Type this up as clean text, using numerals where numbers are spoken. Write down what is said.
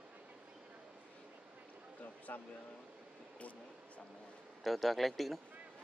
ទៅផ្សំវាកូនមក ទៅកន្លែងទឹកនោះ។